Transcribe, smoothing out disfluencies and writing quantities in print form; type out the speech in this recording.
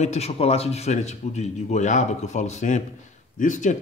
Ter chocolate diferente, tipo de goiaba, que eu falo sempre. Isso tinha.